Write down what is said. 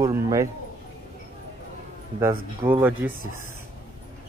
Gourmet das gulodices.